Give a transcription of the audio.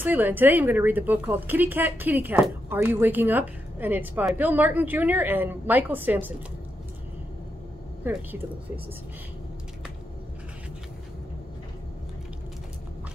Leela, and today I'm going to read the book called Kitty Cat, Kitty Cat, Are You Waking Up? And it's by Bill Martin Jr. and Michael Sampson. Look how cute the little faces.